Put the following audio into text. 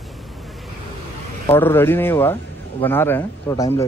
Order ready नहीं हुआ, बना रहे हैं तो टाइम लगेगा।